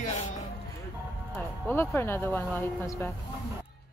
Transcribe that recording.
Alright, we'll look for another one while he comes back.